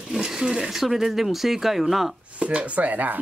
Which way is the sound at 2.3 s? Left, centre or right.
Right.